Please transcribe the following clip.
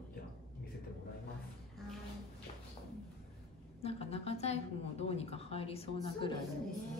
じゃあ見せてもらいます。なんか長財布もどうにか入りそうなぐらい。そうですね。